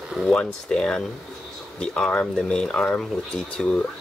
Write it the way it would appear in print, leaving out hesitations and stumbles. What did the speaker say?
One stand, the arm, the main arm with the two